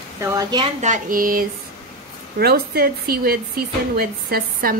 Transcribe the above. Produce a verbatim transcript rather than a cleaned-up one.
So again, that is roasted seaweed seasoned with sesame.